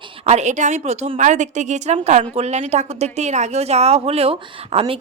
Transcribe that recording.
আর এটা আমি প্রথমবার দেখতে গিয়েছিলাম, কারণ কল্যাণী ঠাকুর দেখতে এর আগেও যাওয়া হলেও আমি।